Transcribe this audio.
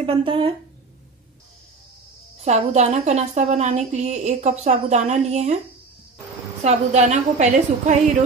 बनता है। साबूदाना का नाश्ता बनाने के लिए 1 कप साबूदाना लिए हैं। साबूदाना को पहले सूखा ही।